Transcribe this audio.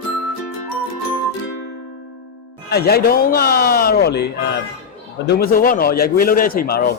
အဲရိုက်တော့ကတော့လေအဲဘယ်သူမဆိုပေါ့နော်ရိုက်ကွေးလုပ်တဲ့အချိန်မှာတော့။